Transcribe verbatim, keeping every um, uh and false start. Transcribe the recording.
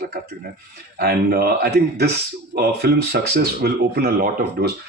கற்றுக்கினேன். And I think this film success will open a lot of doors.